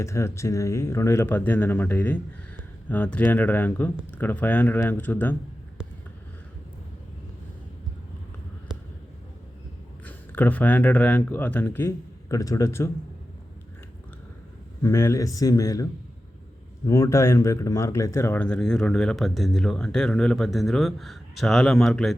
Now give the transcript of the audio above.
అయితే వచ్చినాయి 2018 అనమాట. ఇది 300 ర్యాంకు. ఇక్కడ 500 ర్యాంకు చూద్దాం. ఇక్కడ 500 ర్యాంక్ అతనికి ఇక్కడ చూడొచ్చు, మేల్, ఎస్సీ మేలు 181 మార్కులు అయితే రావడం జరిగింది 2018లో. అంటే 2018లో చాలా మార్కులు అయితే.